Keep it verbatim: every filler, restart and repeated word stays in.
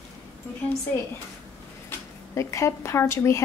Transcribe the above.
You can see the cap part we have.